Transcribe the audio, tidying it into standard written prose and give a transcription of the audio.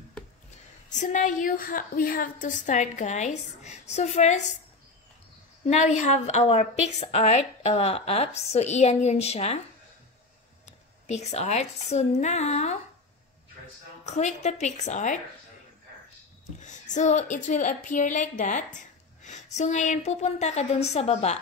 So now we have to start, guys. So first, now we have our PicsArt apps. So iyan yun siya. PicsArt. So now, click the PicsArt. So it will appear like that. So ngayon, pupunta ka dun sa baba.